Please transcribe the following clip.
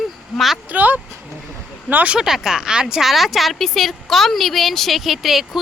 মাত্র 900 টাকা। আর যারা 4 পিসের কম নেবেন সেক্ষেত্রে।